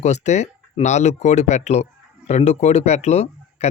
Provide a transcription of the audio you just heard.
వస్తే 4 కోడి పెట్టలు, 2 కోడి పెట్టలు.